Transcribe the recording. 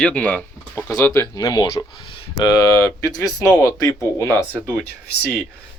З'єднана, показати не можу. Підвісного типу у нас ідуть всі.